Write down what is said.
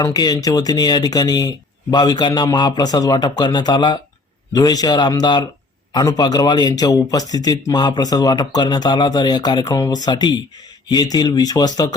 साळुंके यांच्या वतीने या ठिकाणी भाविकांना महाप्रसाद वाटप करण्यात आला. धुळे शहर आमदार अनुप अग्रवाल यांच्या उपस्थितीत महाप्रसाद वाटप करण्यात आला. तर या कार्यक्रमासाठी येथील विश्वस्त.